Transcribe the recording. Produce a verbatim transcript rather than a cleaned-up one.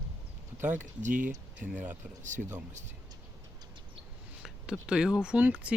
Отак діє генератор свідомості. Тобто його функції.